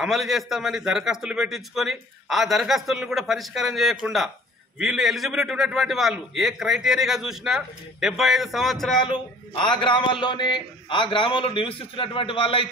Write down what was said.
అమలు చేస్తామని దరఖాస్తులు పెట్టించుకొని ఆ దరఖాస్తులను కూడా పరిష్కారం చేయకుండా వీళ్ళు ఎలిజిబిలిటీ ఉన్నటువంటి వాళ్ళు ఏ క్రైటీరియాగా చూసినా 75 సంవత్సరాలు ఆ గ్రామాల్లోనే ఆ గ్రామంలో నివసిస్తున్నటువంటి వాళ్ళైతే.